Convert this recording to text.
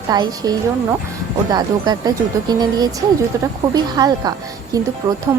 তাই সেই জন্য ওর দাদু ওকে একটা জুতো কিনে দিয়েছে। এই জুতোটা খুবই হালকা, কিন্তু প্রথম।